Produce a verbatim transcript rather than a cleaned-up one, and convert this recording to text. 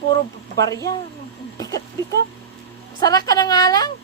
Puro barya. Bigat-bigat. Sara ka na nga lang.